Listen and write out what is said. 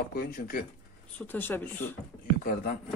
Koyun çünkü su taşabilir. Su yukarıdan.